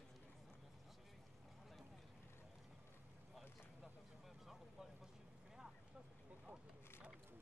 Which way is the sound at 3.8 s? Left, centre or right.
Centre.